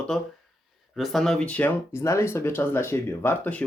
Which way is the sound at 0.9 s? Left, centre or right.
Centre.